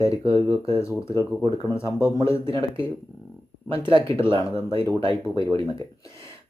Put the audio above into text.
ഒക്കെ സുഹൃത്തുക്കൾക്ക് കൊടുക്കണ സംഭവം നമ്മൾ ഇതിനിടയ്ക്ക് മനസ്സിലാക്കിയിട്ടുള്ളതാണ്, എന്താ ഇത് ഉടായിപ്പ് പരിപാടി എന്നൊക്കെ.